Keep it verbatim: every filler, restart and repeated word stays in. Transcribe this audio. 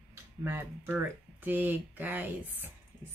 My birthday, guys.